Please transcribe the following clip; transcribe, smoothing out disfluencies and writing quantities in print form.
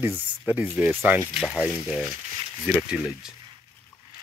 That is the science behind the zero tillage.